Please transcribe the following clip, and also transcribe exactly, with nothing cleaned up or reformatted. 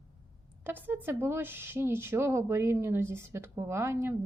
Та все це було ще нічого порівняно зі святкуванням.